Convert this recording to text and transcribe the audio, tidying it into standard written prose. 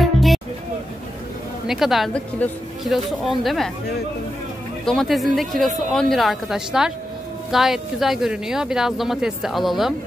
Ne kadardı? Kilosu 10 değil mi? Evet. Domatesin de kilosu 10 lira arkadaşlar. Gayet güzel görünüyor. Biraz domates de alalım.